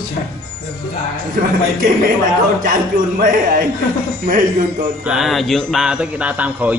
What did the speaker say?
គេមានតែកូនចៅជូនមេឯងមេជូនកូនចៅ អាយើងដើរទៅគេដើរតាមក្រោយ។